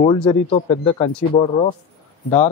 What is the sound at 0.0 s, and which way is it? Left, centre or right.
Speech, centre.